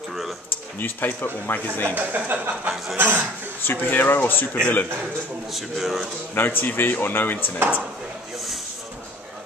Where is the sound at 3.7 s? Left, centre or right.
Left.